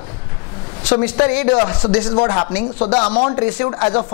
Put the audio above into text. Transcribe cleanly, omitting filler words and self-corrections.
So Mr. A, so this is what happening. So the amount received as a